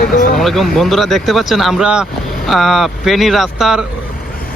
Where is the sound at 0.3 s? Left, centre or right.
Centre.